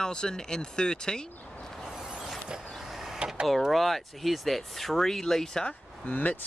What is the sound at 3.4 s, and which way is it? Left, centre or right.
Speech, centre.